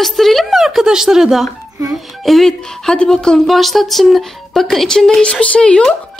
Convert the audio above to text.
Gösterelim mi arkadaşlara da? Hı. Evet, hadi bakalım başlat şimdi. Bakın içinde hiçbir şey yok.